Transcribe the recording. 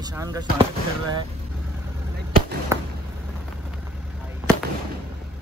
शान का स्वागत कर रहा है।